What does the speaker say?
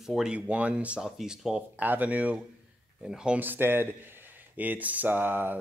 41 Southeast 12th Avenue in Homestead. It's